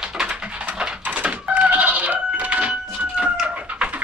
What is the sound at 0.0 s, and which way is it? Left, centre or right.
Dog, centre.